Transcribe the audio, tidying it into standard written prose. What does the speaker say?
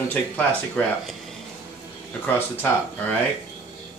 Going to take plastic wrap across the top, all right?